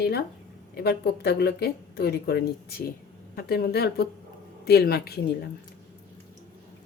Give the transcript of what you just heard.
নিলাম। এবার কোপ্তাগুলোকে তৈরি করে নিচ্ছি। হাতের মধ্যে অল্প তেল মাখিয়ে নিলাম।